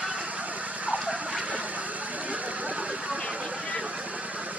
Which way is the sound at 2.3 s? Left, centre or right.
Right.